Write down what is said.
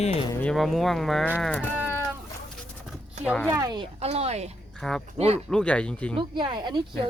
มีมะม่วงมา เขียวใหญ่อร่อย ครับโอ้ลูกใหญ่จริง ลูกใหญ่ อันนี้เขียว